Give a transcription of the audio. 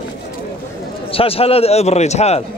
شحال هذا بريد شحال؟